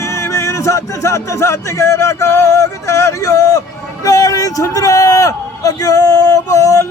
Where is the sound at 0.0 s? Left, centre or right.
Left.